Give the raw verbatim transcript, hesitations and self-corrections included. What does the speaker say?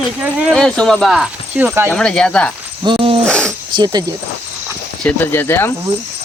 એ સોમાબા. શું કાંઈ? હમણાં જ્યાં તા? હું શેતર જતો. ખેતર જતા એમ?